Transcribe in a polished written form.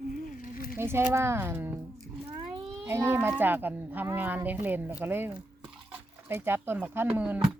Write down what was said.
ไม่ใช่ว่า ไอ้นี่มาจากกันทำงานเด็กเล่นแล้วก็เลย ไปจับต้นบักท่านหมื่น